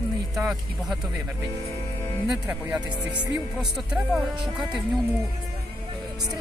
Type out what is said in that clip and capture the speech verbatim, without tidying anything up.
Так, і багатовимірний. Не треба боятись цих слів, просто треба шукати в ньому.